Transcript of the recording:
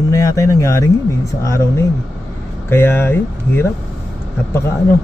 Na yata yung nangyari yun, eh, isang araw na yun eh. Kaya yun, hirap. Napaka ano.